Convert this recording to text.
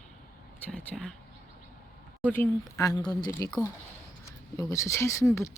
자자. 뿌린 안 건드리고 여기서 새순부터.